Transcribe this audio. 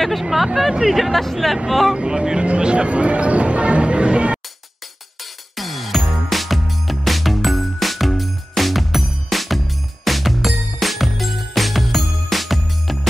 Jakąś mapę, czy idziemy na ślepo? Labirynt na ślepo.